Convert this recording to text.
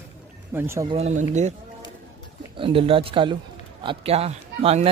मनसापूर्ण मंदिर। दिलराज कालू, आप क्या मांगना?